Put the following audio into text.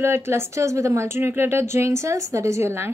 Clusters with the multinucleated giant cells, that is your